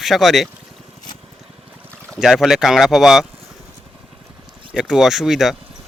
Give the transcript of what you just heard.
ব্যবসা করে, যার ফলে কাঁকড়া পাওয়া একটু অসুবিধা।